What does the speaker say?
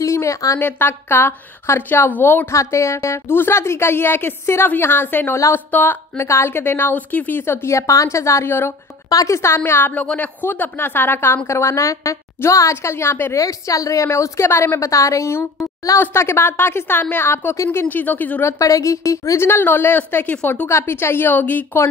Italy में आने तक का खर्चा वो उठाते हैं। दूसरा तरीका ये है कि सिर्फ यहाँ से नोला उस्ता निकाल के देना, उसकी फीस होती है 5000 यूरो। पाकिस्तान में आप लोगों ने खुद अपना सारा काम करवाना है। जो आजकल यहाँ पे रेट्स चल रहे हैं मैं उसके बारे में बता रही हूँ। नोला उस्ता के बाद पाकिस्तान में आपको किन किन चीजों की जरूरत पड़ेगी। ओरिजिनल नोले उस्ते की फोटो कापी चाहिए होगी,